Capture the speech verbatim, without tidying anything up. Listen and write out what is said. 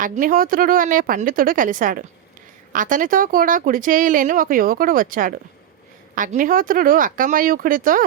అగ్నిహోత్రుడు అనే పండితుడు కలిశాడు. అతనితో కూడా కుడిచేయి లేని ఒక యువకుడు వచ్చాడు. అగ్నిహోత్రుడు అక్కమయూఖుడితో.